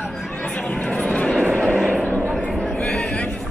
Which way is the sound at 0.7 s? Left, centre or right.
Left.